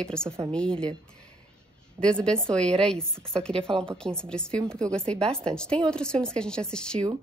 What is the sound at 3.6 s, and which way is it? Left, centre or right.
Speech, right.